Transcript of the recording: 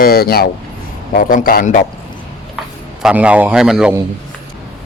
เงา เราต้องการ drop ความเงาให้มันลง